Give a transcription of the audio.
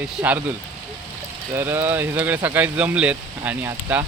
शार्दूल. तर हे सगळे सकाळी जमलेत आणि आत्ता.